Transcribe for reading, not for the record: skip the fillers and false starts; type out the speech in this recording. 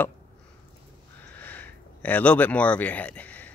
A little bit more over your head.